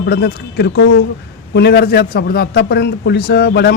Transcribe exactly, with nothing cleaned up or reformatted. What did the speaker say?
सापडत नाहीत, किरकोळ गुन्हेगारच यात सापडतात. आत्तापर्यंत पोलीस बड्या.